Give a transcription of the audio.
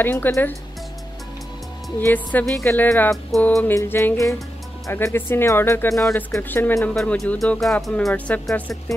रही हूँ कलर, ये सभी कलर आपको मिल जाएंगे। अगर किसी ने ऑर्डर करना हो डिस्क्रिप्शन में नंबर मौजूद होगा, आप हमें व्हाट्सएप कर सकते हैं।